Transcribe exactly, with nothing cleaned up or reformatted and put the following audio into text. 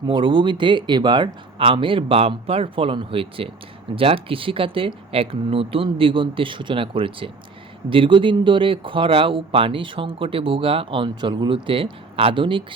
মরুভূমিতে এবার আমের বাম্পার ফলন হয়েছে, যা কৃষিখাতে এক নতুন দিগন্তের সূচনা করেছে। দীর্ঘদিন ধরে খরা ও পানি সংকটে ভোগা অঞ্চলগুলোতে আধুনিক।